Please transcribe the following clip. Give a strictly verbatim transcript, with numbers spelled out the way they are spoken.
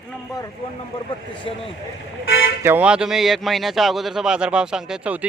Number दोन number बत्तीसशे. तेव्हा तुम्ही एक महिन्याच्या अगोदरचा बाजारभाव सांगताय चौतीस.